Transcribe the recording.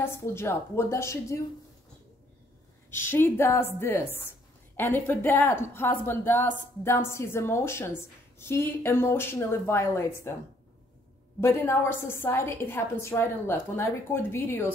Stressful job. What does she do? She does this. And if a dad, husband dumps his emotions, he emotionally violates them. But in our society, it happens right and left. When I record videos